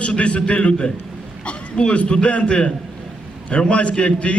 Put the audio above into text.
10 людей. Були студенти, громадські активісти.